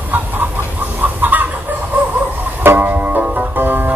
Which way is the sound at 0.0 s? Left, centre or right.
Right.